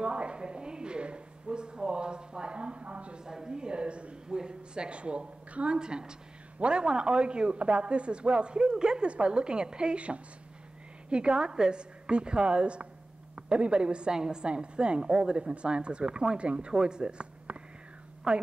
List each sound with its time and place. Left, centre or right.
0.0 s speech: right
3.3 s speech: centre
16.7 s speech: centre